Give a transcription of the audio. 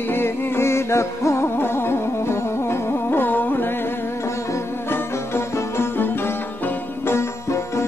لە کۆنێ.